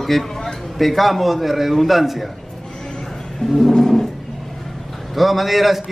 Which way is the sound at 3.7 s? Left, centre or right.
Centre.